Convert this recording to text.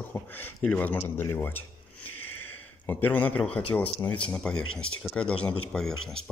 Или, возможно, доливать. Вот перво-наперво хотел остановиться на поверхности. Какая должна быть поверхность?